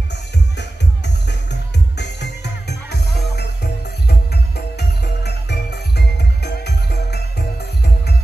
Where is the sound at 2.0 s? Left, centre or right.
Left.